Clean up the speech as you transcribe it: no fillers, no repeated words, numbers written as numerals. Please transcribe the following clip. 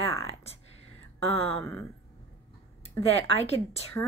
That I could